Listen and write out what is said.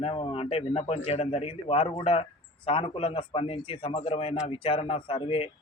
అంటే విన్నపం చేయడం జరిగింది. వారు కూడా సానుకూలంగా స్పందించి సమగ్రమైన విచారణ, సర్వే.